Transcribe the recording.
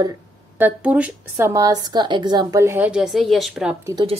तत्पुरुष समास का एग्जाम्पल है जैसे यश प्राप्ति। तो